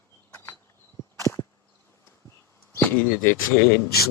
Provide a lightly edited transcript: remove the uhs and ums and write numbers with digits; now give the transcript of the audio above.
এই যে দেখেন।